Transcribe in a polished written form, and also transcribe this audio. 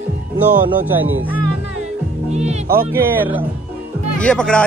No, no Chinese. Okay, ये पकड़ा।